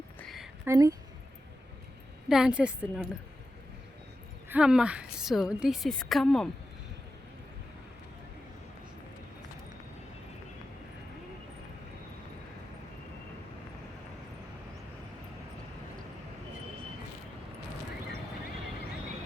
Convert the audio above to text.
అని డ్యాన్స్ చేస్తున్నాడు. అమ్మ, so this is Khammam.